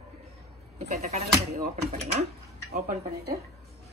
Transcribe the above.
இப்போ இந்த கடலைக்கறி ஓப்பன் பண்ணலாம். ஓப்பன் பண்ணிவிட்டு.